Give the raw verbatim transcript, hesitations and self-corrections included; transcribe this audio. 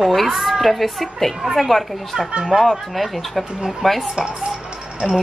Depois pra ver se tem. Mas agora que a gente tá com moto, né, gente, fica tudo muito mais fácil. É muito